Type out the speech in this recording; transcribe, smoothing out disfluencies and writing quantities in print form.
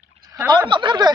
और मत कर।